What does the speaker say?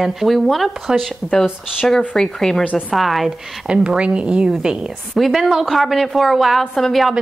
We want to push those sugar-free creamers aside and bring you these. We've been low carbonate for a while. Some of y'all been